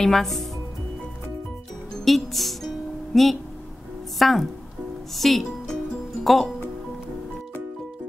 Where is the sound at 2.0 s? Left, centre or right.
Centre.